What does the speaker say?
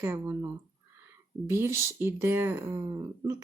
воно. Більш іде, ну,